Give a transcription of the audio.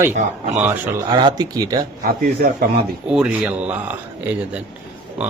ভাই? হ্যাঁ। মাশাআল্লাহ। আর হাতি কি এটা? হাতি হচ্ছে একটা মাদি। ওরে আল্লাহ, এই যে দেন।